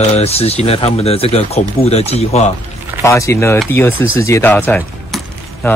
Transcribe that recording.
实行了他们的这个恐怖的计划，发行了第二次世界大战。那。